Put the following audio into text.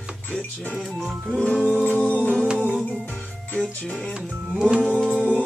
Get you in the groove. Get you in the mood.